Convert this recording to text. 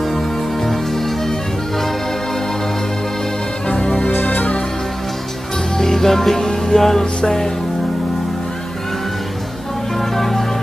Amiga mía, lo sé.